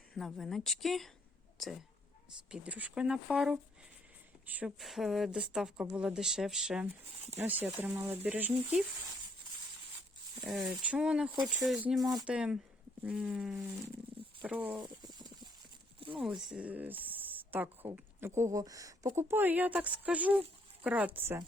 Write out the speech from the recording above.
Новиночки. Це з підружкою на пару, щоб доставка була дешевше. Ось я отримала бережників. Чому не хочу знімати про, ну, так, у кого покупаю, я так скажу вкратце.